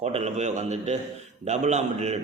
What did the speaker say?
ஹோட்டலில் போய் உட்காந்துட்டு டபுள் ஆம்லெட்.